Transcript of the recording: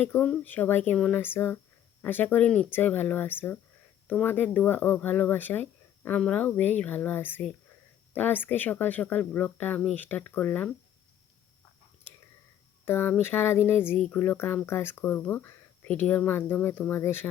আলাইকুম, সবাই কেমন আছো? আশা করি নিশ্চয় ভালো আছো। তোমাদের দোয়া ও ভালোবাসায় আমরাও বেশ ভালো আছি। তো আজকে সকাল সকাল ব্লগটা আমি স্টার্ট করলাম। তো আমি সারাদিনে যেগুলো কাম কাজ করব ভিডিওর মাধ্যমে তোমাদের।